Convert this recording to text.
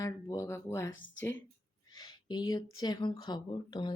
আর বুয়া কাকু আসছে। এই হচ্ছে এখন খবর তোমাদের।